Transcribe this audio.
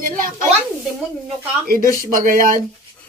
Awan, demonyo ka. Idos bagayan.